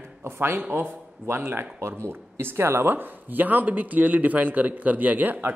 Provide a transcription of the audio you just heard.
a fine of 1 lakh or more. इसके अलावा यहां पे भी क्लियरली डिफाइन कर दिया गया।